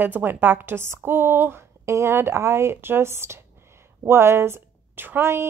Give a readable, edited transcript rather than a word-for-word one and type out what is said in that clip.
Kids went back to school, and I just was trying.